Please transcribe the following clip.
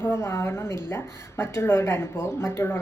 അനുഭവമാവണമെന്നില്ല മറ്റുള്ളവരുടെ അനുഭവം, മറ്റുള്ളവരുടെ.